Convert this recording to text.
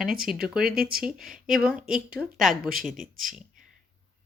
ছিদ্র করে দিচ্ছি এবং একটু দাগ বসিয়ে দিচ্ছি।